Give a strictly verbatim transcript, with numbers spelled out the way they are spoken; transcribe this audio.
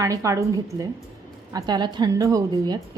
पाणी काढून घेतलं आहे. आता याला थंड होऊ देऊयात.